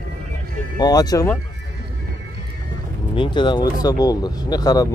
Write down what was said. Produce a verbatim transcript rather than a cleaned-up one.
O ochiqmi? Mingtadan o'tsa bo'ldi. Shunday qarab.